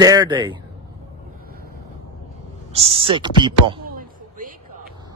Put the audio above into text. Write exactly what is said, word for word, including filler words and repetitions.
Dare they? Sick people.